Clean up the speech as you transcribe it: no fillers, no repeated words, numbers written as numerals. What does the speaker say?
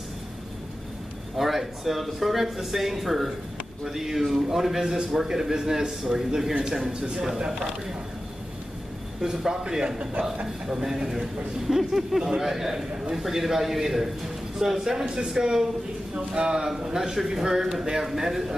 All right, so the program's the same for whether you own a business, work at a business, or you live here in San Francisco. You that property owner. Who's the property owner? Or manager? All right, I didn't forget about you either. So San Francisco, I'm not sure if you've heard, but they have